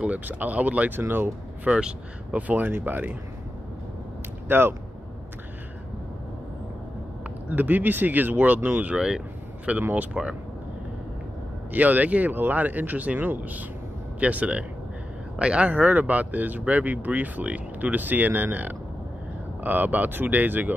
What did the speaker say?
I would like to know first before anybody. Yo, the BBC gives world news, right? For the most part. Yo, they gave a lot of interesting news yesterday. Like, I heard about this very briefly through the CNN app about 2 days ago.